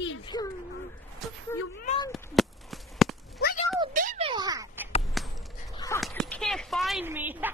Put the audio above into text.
You monkey! Where your demon hat? You can't find me.